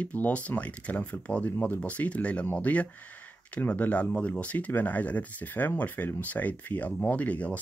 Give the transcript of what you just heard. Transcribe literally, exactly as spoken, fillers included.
Last night، الكلام في الماضي، الماضي البسيط، الليلة الماضية. كلمة دالة على الماضي البسيط، يبقى أنا عايز أداة استفهام والفعل المساعد في الماضي. الإجابة.